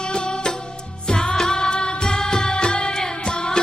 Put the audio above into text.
સાગર.